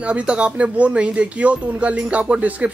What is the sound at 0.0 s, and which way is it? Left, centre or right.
Speech, right.